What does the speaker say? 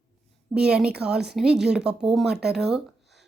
బిర్యానీ కావాల్సినవి జీడిపప్పు, మటరు.